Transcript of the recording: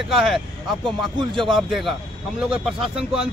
का है, आपको माकूल जवाब देगा। हम लोग प्रशासन को।